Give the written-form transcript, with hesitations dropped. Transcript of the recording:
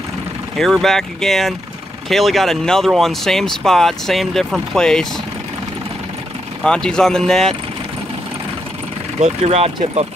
Here we're back again. Kayla got another one, same spot, same different place. Auntie's on the net. Lift your rod tip up.